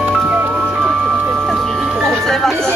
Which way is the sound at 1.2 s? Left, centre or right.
Right.